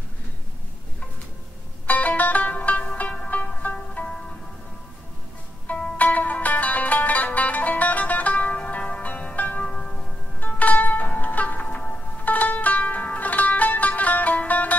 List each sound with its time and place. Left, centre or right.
1.9 s music: left
5.9 s music: left
9.6 s music: centre
10.4 s zither: left